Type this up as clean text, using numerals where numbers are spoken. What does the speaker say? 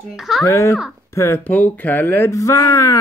Purple coloured van.